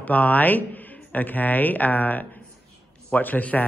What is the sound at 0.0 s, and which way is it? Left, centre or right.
A man's voice, left.